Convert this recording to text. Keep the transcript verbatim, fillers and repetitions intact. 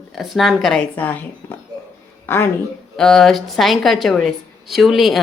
स्नान करायचं आहे. आणि सायंकाळच्या वेळेस शिवलिंग.